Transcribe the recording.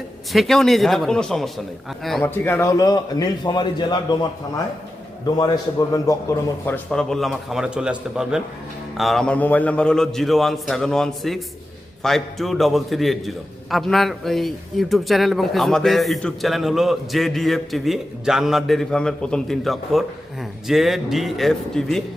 ছেকেও নিয়ে যেতে পারবে। হ্যাঁ, কোনো সমস্যা নেই। আমার ঠিকানা হলো নীলফামারী জেলার ডোমার থানায়। ডোমারে এসে বলবেন বক্করমোড় ফরেস্টপাড়া বললে আমার খামারে চলে আসতে পারবেন। আর আমার মোবাইল নাম্বার হলো 01716523380। আপনার এই ইউটিউব চ্যানেল এবং ফেসবুক পেজ? আমাদের ইউটিউব চ্যানেল হলো JDF TV, জান্নাত ডেয়ারি ফার্মের প্রথম তিনটা অক্ষর JDF TV.